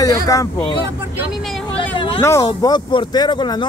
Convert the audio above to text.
Medio campo. Pero ¿por qué a mí me dejó de último? No, vos portero con la